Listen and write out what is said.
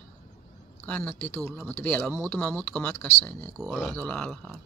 Kannatti tulla, mutta vielä on muutama mutka matkassa ennen kuin ollaan tuolla alhaalla.